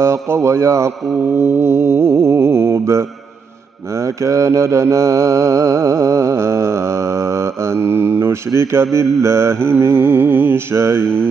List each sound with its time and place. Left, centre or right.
0.0 s mantra: right